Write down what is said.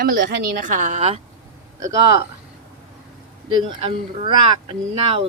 ให้มันเหลือแค่นี้นะคะ แล้วก็ ดึงอันรากอันเน่า